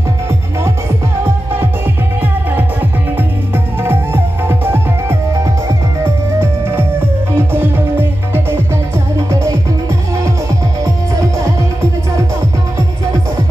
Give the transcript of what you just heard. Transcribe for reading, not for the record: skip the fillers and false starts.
Mode si bawa pake ara ake ni. Ika ule dede ta caru karekuna. Caru karekuna, caru kampa, caru.